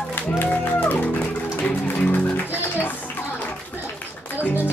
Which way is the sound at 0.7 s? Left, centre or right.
Left.